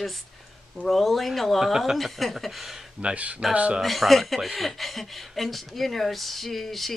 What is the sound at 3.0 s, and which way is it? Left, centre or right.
Speech, right.